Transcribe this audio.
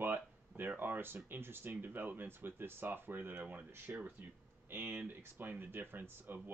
But there are some interesting developments with this software that I wanted to share with you and explain the difference of